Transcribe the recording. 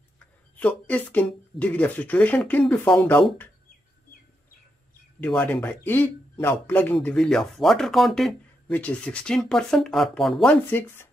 So S can degree of saturation can be found out dividing by E. Now plugging the value of water content, which is 16% or 0.16.